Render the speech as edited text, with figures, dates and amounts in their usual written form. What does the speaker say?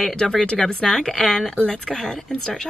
Don't forget to grab a snack and let's go ahead and start shopping.